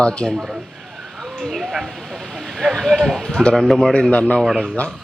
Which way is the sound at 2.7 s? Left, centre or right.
Centre.